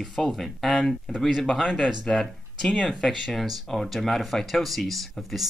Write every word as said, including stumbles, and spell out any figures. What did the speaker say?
Fulvin. And the reason behind that is that tinea infections or dermatophytosis of the